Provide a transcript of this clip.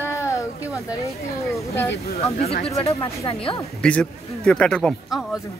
के भन्छ अरे त्यो विजयपुरबाट माथि जाने हो। विजय त्यो पेट्रोल पम्प। अँ हजुर।